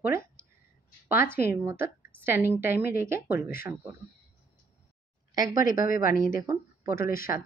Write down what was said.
করে 5 মিনিট মতো স্ট্যান্ডিং টাইমে রেখে পরিবেশন করুন। একবার এভাবে বানিয়ে দেখুন, পটলের স্বাদ।